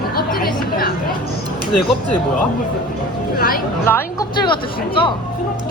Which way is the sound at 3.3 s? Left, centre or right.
Left.